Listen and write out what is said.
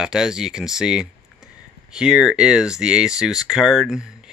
As you can see, here is the ASUS card.